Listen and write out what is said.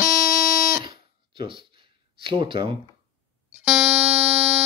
Just slow it down.